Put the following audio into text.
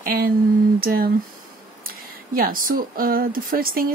And yeah, so the first thing